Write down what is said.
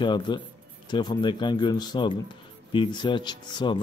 Kağıdı, telefonun ekran görüntüsünü alın, bilgisayar çıktısı alın.